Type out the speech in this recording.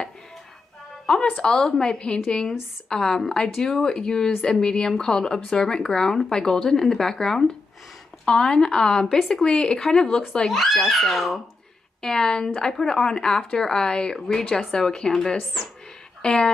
Almost all of my paintings, I do use a medium called Absorbent Ground by Golden in the background. On, basically, it kind of looks like gesso, and I put it on after I re-gesso a canvas. And